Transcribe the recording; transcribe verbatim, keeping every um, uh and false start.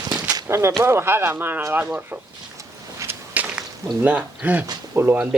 તમે બહુ સારા માણસ લાગો છો. મગના, ઓલો આંદે.